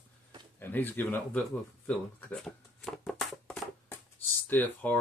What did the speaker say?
And he's giving up. Phil, look at that. Stiff, hard.